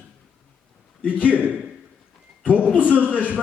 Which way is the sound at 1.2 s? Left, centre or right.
Right.